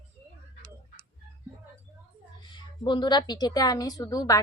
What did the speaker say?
বন্ধুরা, পিঠেতে আমি শুধু।